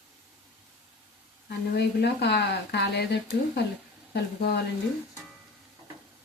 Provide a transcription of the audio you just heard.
అన్ని వైపులా కాలేటట్టు కలుపుకోవాలండి.